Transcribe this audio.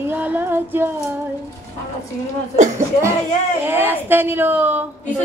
যায়। আস্তে নিল।